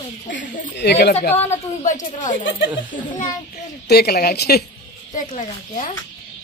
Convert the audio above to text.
ये गलत ऐसा कहा ना तू ही बैठे के रहल है। टेक लगा के। टेक लगा के, हाँ?